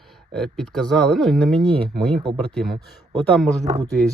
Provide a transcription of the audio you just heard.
Підказали, ну і не мені, моїм побратимам. Отам можуть бути.